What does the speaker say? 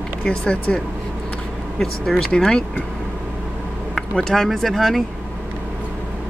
Guess that's it. It's Thursday night. What time is it, honey?